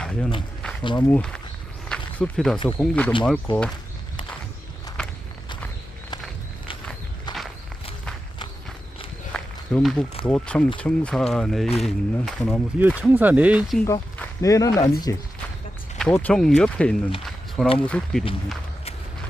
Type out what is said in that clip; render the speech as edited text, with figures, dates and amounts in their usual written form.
여기는 소나무 숲이라서 공기도 맑고 경북도청 청사 내에 있는 소나무, 이거 청사 내인가? 내는 아니지. 도청 옆에 있는 소나무 숲길입니다.